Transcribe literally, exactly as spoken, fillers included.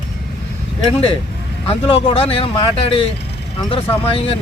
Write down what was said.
ఏంటండి, అందులో కూడా నేను మాట్లాడి అందరూ సమానంగా.